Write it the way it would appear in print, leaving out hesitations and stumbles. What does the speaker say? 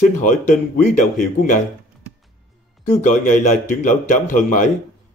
Xin hỏi tên quý đạo hiệu của ngài. Cứ gọi ngài là trưởng lão Trảm Thần mãi.